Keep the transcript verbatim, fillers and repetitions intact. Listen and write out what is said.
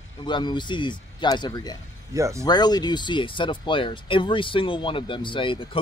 I mean, we see these guys every game. Yes. Rarely do you see a set of players, every single one of them mm-hmm. say the coach.